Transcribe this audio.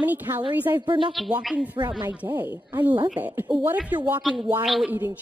Many calories I've burned off walking throughout my day. I love it. What if you're walking while eating?